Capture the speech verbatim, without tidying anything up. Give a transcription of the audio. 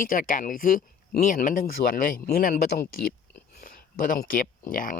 จัดการก็คือเมี้ยนมันทั้งสวนเลย มื้อนั้นบ่ต้องกรีด บ่ต้องเก็บยาง.